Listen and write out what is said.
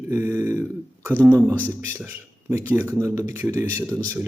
kadından bahsetmişler. Mekke yakınlarında bir köyde yaşadığını söylemişler.